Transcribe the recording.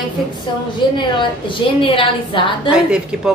Infecção generalizada. Aí teve que ir pro